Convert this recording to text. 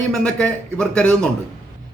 എന്നൊക്കെ ഇവർ കരുതുന്നുണ്ട്.